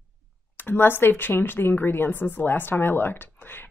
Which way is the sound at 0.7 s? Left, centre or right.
Left.